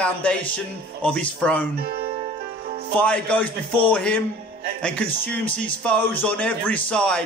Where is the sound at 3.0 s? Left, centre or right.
Centre.